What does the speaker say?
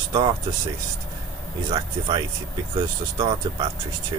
Start assist is activated because the starter battery is too